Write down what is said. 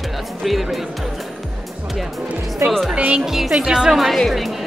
That's really, really important. Yeah, just follow that. Thank you so much.